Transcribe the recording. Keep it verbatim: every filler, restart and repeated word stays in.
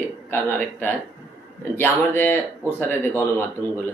কারণ আরেকটা যে আমাদের প্রচারের যে গণমাধ্যমগুলো।